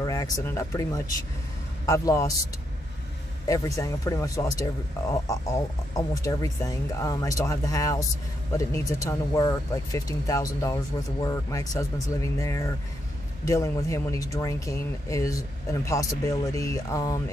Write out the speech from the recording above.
Accident. I've lost everything. I pretty much lost almost everything. I still have the house, but it needs a ton of work, like $15,000 worth of work. My ex-husband's living there. Dealing with him when he's drinking is an impossibility.